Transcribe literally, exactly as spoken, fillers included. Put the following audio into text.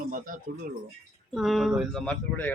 பார்த்தா துளிர் வரும். ம். இந்த மரத்துல கூட.